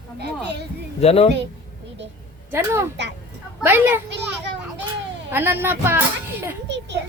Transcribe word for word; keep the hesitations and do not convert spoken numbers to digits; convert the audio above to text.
ಜಾನು. ಜನು, ಬೈಲೆ ಅನನ್ನಪ್ಪ.